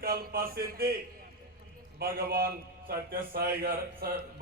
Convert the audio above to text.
సంకల్ప సిద్ధి భగవాన్ సత్యసాయి గారు.